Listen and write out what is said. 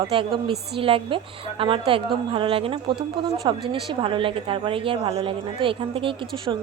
তো একদম বিশ্রী লাগবে, আমার তো একদম ভালো লাগে না। প্রথম প্রথম সব জিনিসই ভালো লাগে, তারপরে গিয়ে আর ভালো লাগে না। তো এখান থেকেই কিছু।